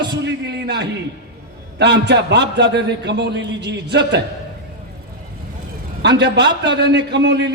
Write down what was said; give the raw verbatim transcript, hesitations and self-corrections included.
वसुली दिली नाही तर आमच्या बापदाद्याने कमवलेली जी इज्जत आहे, आमच्या बापदाद्याने कमवलेली.